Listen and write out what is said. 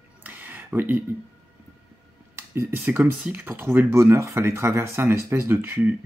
Oui, c'est comme si pour trouver le bonheur, fallait traverser un espèce de